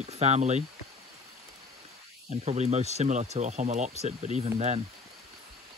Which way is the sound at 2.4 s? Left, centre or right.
Centre.